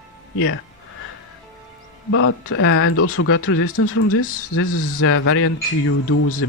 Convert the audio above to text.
Yeah. But and also got resistance from this. This is a variant you do with the